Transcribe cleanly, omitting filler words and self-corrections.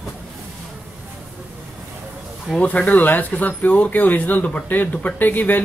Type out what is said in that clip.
Four sided lace के साथ pure के ओरिजिनल दुपट्टे। दुपट्टे की वैल्यू।